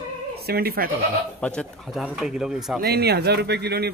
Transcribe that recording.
75,000। 75,000 रुपये किलो के हिसाब से। नहीं, 1000 रुपये किलो नहीं।